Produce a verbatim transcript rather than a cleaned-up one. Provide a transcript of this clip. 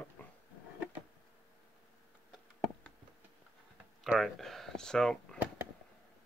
Alright, so.